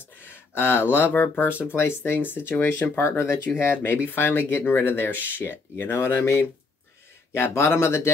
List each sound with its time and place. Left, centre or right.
0.0 s a sound: left
1.1 s speech: left
1.8 s speech: left